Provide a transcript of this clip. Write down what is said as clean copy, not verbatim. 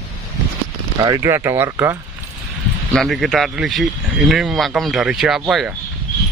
Nah, itu ada warga. Nanti kita telisik ini makam dari siapa ya?